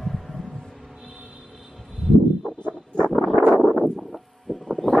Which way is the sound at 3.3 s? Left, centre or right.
Right.